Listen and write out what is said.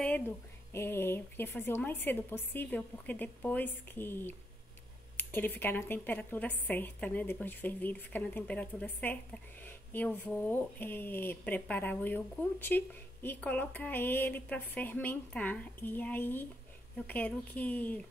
Cedo, eu queria fazer o mais cedo possível, porque depois que ele ficar na temperatura certa, né? Depois de fervido, ficar na temperatura certa, eu vou preparar o iogurte e colocar ele pra fermentar. E aí, eu quero que